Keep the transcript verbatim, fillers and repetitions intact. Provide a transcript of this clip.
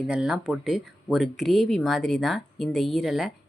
இதெல்லாம் போட்டு ஒரு கிரேவி மாதிரி தான் இந்த ஈரலை.